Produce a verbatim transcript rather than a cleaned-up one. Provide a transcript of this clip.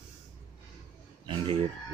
And here.